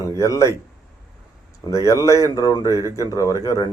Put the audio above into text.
எல்லை, இந்த எல்லை என்ற ஒன்று இருக்கின்ற வரைக்கும்.